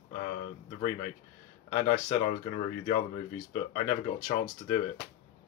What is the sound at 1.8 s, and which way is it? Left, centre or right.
Speech, left.